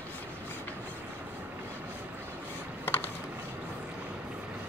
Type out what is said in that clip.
(no speech)